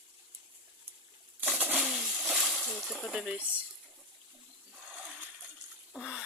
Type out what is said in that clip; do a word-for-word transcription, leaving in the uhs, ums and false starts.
Ну, ти подивись.